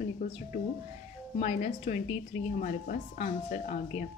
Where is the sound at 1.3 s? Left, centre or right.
Left.